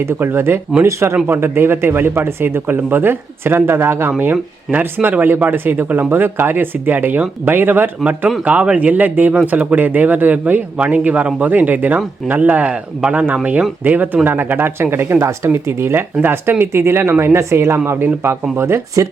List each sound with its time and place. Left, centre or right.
0.2 s speech: right
0.9 s speech: right
1.1 s speech: right
4.2 s speech: right
8.4 s speech: right
12.7 s speech: right
15.5 s speech: right